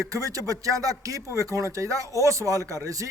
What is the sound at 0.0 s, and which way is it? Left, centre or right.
Speech, right.